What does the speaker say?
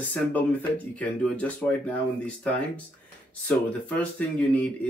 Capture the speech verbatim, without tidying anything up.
A simple method, you can do it just right now in these times. So the first thing you need